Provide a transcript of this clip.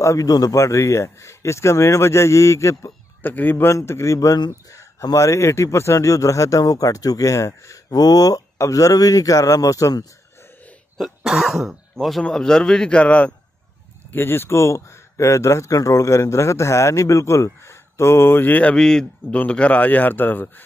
अभी धुंध पड़ रही है। इसका मेन वजह यही कि तकरीबन तकरीबन हमारे 80% जो दरख्त हैं वो कट चुके हैं। वो ऑब्ज़र्व ही नहीं कर रहा मौसम, मौसम ऑब्ज़र्व ही नहीं कर रहा कि जिसको दरख्त कंट्रोल करें। दरख्त है नहीं बिल्कुल, तो ये अभी धुंध का राज है हर तरफ।